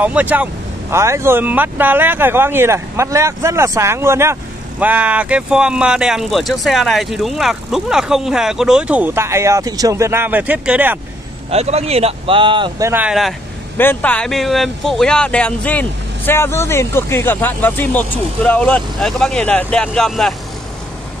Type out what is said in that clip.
Bóng ở trong. Đấy, rồi mắt led này các bác nhìn này, mắt led rất là sáng luôn nhá. Và cái form đèn của chiếc xe này thì đúng là không hề có đối thủ tại thị trường Việt Nam về thiết kế đèn. Đấy các bác nhìn ạ. Và bên này này, bên tải bên phụ nhá, đèn zin, xe giữ gìn cực kỳ cẩn thận và zin một chủ từ đầu luôn. Đấy các bác nhìn này, đèn gầm này.